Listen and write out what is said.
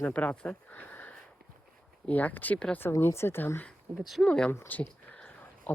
Prace. Jak ci pracownicy tam wytrzymują, ci.